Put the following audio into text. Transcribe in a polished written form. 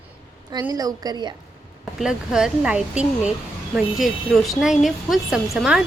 आणि लवकर या. आपलं घर लायटिंगने म्हणजेच रोषणाईने फुल चमचमाट.